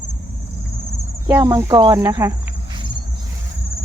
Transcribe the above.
แก้วมังกรนะคะ